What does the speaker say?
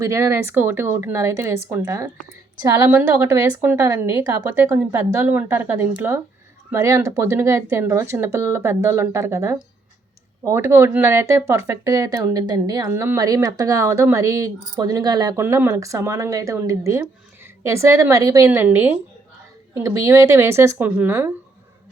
బిర్యానీ రైస్కి 1, 1.5 అయితే వేసుకుంటా. చాలామంది ఒకటి వేసుకుంటారండి, కాకపోతే కొంచెం పెద్దోళ్ళు ఉంటారు కదా ఇంట్లో, మరీ అంత పొద్దునగా అయితే తినరు, చిన్నపిల్లలు పెద్దోళ్ళు ఉంటారు కదా. 1కి 1.5 అయితే పర్ఫెక్ట్గా అయితే ఉండిద్దండి. అన్నం మరీ మెత్తగా అవ్వదు, మరీ పొదునుగా లేకుండా మనకు సమానంగా అయితే ఉండిద్ది. ఎసురు అయితే మరిగిపోయిందండి. ఇంక బియ్యం అయితే వేసేసుకుంటున్నా.